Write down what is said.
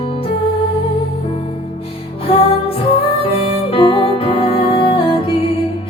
돼. 항상 행복하길.